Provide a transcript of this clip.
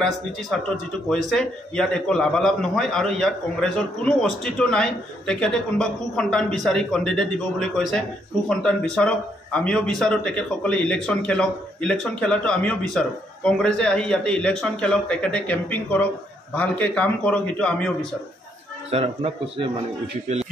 ৰাজনীতি স্বাৰ্থত যিটো কৈছে, ইয়াত একো লাভালাভ নহয় আৰু ইয়াত কংগ্ৰেছৰ কোনো অস্তিত্ব নাই। তেখেতে কোনোবা সুসন্তান বিচাৰি কেণ্ডিডেট দিব বুলি কৈছে, সুসন্তান বিচাৰক, আমিও বিচাৰোঁ। তেখেতসকলে ইলেকশ্যন খেলক, ইলেকশ্যন খেলাটো আমিও বিচাৰোঁ। কংগ্ৰেছে আহি ইয়াতে ইলেকশ্যন খেলক, তেখেতে কেম্পিং কৰক, ভালকৈ কাম কৰক, সেইটো আমিও বিচাৰোঁ। ছাৰ, আপোনাক কৈছে মানে UPPL।